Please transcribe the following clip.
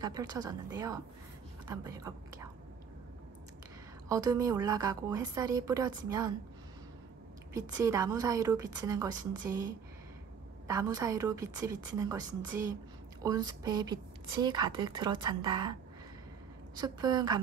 펼쳐졌는데요. 이것도 한번 읽어볼게요. 어둠이 올라가고 햇살이 뿌려지면 빛이 나무 사이로 비치는 것인지 나무 사이로 빛이 비치는 것인지 온 숲에 빛이 가득 들어찬다. 숲은